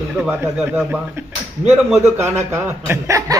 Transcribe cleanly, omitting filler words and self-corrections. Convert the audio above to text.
बाटा गर्दा मेरो मधु काना कहाँ।